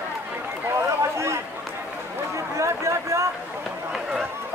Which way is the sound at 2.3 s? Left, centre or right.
Right.